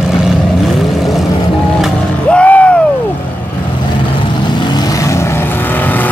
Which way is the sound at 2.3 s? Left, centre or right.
Centre.